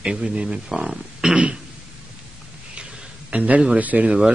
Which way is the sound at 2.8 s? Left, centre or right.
Right.